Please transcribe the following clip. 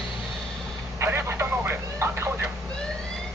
Заряд установлен. Отходим.